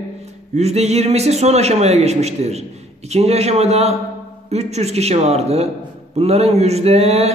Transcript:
%20'si son aşamaya geçmiştir. İkinci aşamada 300 kişi vardı. Bunların yüzde